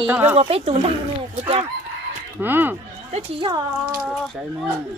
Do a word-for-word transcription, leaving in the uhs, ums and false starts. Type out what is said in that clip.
Rồi bé tụi này nè, của cha. Ừ. Tôi chỉ yo.